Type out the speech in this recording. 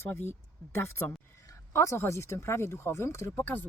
Dawcom. O co chodzi w tym prawie duchowym, który pokazuje,